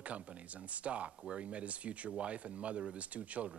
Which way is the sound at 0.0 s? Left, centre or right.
Right.